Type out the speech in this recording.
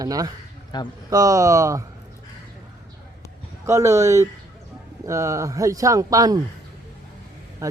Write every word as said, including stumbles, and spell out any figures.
นะ ครับ ก็ ก็เลย เอ่อให้ช่างปั้น